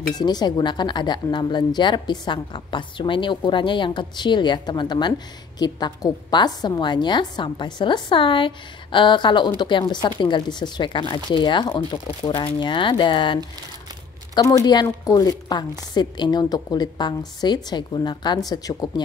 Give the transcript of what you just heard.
Di sini saya gunakan ada 6 lenjar pisang kapas. Cuma ini ukurannya yang kecil ya teman-teman. Kita kupas semuanya sampai selesai. Kalau untuk yang besar tinggal disesuaikan aja ya untuk ukurannya. Dan kemudian kulit pangsit. Ini untuk kulit pangsit saya gunakan secukupnya.